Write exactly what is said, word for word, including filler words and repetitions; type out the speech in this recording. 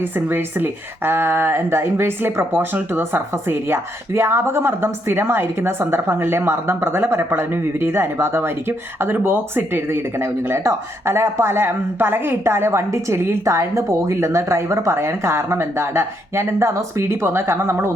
Is inversely എന്താ inversely proportional to the surface area. വ്യാപക മർദ്ദം സ്ഥിരമായിരിക്കുന്ന സന്ദർഭങ്ങളിലെ മർദ്ദം പ്രതല പരപ്പളവിന് വിപരീത അനുപാതമായിരിക്കും. അതൊരു ബോക്സ് ഇട്ട് എഴുതിയെടുക്കണേ കുഞ്ഞുങ്ങളെ, കേട്ടോ. അല്ല, പല പലകയിട്ടാൽ വണ്ടി ചെളിയിൽ താഴ്ന്നു പോകില്ലെന്ന് ഡ്രൈവർ പറയാൻ കാരണം എന്താണ്? ഞാൻ എന്താണോ സ്പീഡിൽ പോകുന്നത്, കാരണം നമ്മൾ.